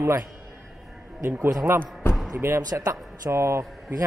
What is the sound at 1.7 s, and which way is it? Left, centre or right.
Speech, right.